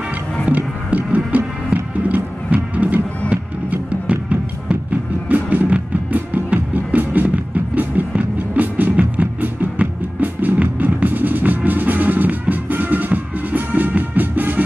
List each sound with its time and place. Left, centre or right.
0.5 s music: right